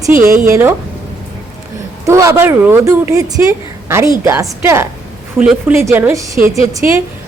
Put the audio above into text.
এই এলো। তো আবার রোদ উঠেছে, আর এই গাছটা ফুলে ফুলে যেন সেজেছে।